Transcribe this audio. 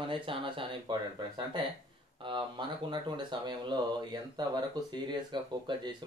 అనేది చాలా చాలా ఇంపార్టెంట్ ఫ్రెండ్స్. అంటే మనకున్నటువంటి సమయంలో ఎంతవరకు సీరియస్గా ఫోకస్ చేసి.